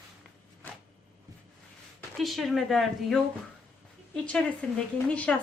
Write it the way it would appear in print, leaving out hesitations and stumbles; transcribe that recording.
Pişirme derdi yok. İçerisindeki nişasta.